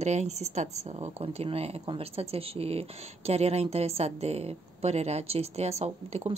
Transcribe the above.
Andrei a insistat să continue conversația și chiar era interesat de părerea acesteia sau de cum.